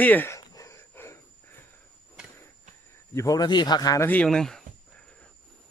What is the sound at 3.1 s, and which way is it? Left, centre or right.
Speech, centre.